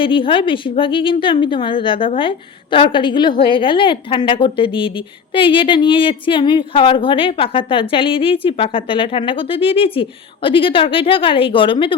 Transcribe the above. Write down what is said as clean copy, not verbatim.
দেরি হয়, বেশিরভাগই কিন্তু আমি তোমাদের দাদাভাই তরকারিগুলো হয়ে গেলে ঠান্ডা করতে দিয়ে দিই। তো এই যেটা নিয়ে যাচ্ছি আমি খাওয়ার ঘরে, পাখার চালিয়ে দিয়েছি, পাখার তলায় ঠান্ডা করতে দিয়ে দিয়েছি। ওদিকে তরকারি থাক, আর এই গরমে।